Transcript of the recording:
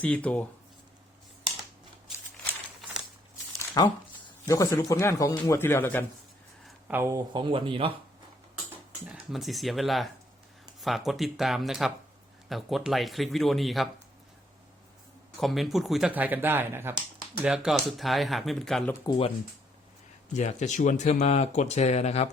4 ตัว เอาเดี๋ยวค่อยสรุปผลงานของงวดที่แล้วแล้วกัน เอาของงวดนี้เนาะ มันสิเสียเวลา ฝากกดติดตามนะครับ แล้วกดไลค์คลิปวิดีโอนี้ครับ คอมเมนต์พูดคุยทักทายกันได้นะครับ แล้วก็สุดท้ายหากไม่เป็นการรบกวน อยากจะชวนเธอมากดแชร์นะครับ